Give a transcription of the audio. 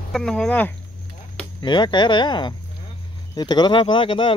No jodas. Me iba a caer allá. ¿Y te acuerdas la vez pasada que andaba?